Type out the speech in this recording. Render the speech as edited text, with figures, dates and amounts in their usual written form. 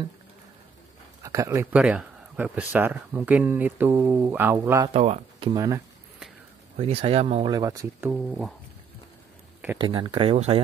Agak lebar ya, agak besar. Mungkin itu aula atau gimana. Oh, ini saya mau lewat situ. Oh, kayak dengan kreo saya.